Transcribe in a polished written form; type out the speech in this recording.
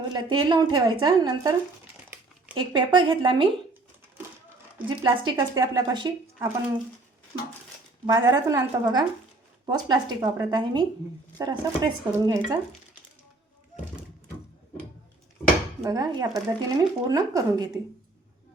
तेल लावून ठेवायचा. नंतर एक पेपर घेतला मी, जी प्लास्टिक असते आपल्यापाशी, आपण बाजारातून आणतो बघा, तोच प्लास्टिक वापरत आहे मी. तर असं प्रेस करून घ्यायचा. बघा, या पद्धतीने मी पूर्ण करून घेते.